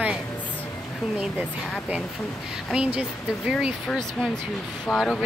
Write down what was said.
Who made this happen. From, I mean, just the very first ones who fought over.